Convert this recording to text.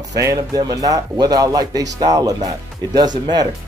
A fan of them or not, whether I like their style or not, it doesn't matter.